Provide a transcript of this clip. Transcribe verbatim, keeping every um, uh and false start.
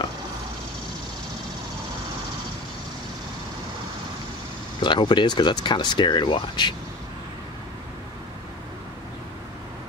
'Cause I hope it is, 'cause that's kinda scary to watch.